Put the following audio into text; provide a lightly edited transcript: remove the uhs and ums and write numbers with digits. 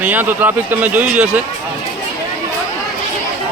અહીંયા તો ટ્રાફિક તમે જોયું જ હશે.